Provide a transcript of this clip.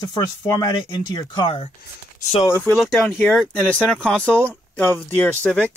To first format it into your car. So if we look down here in the center console of your Civic,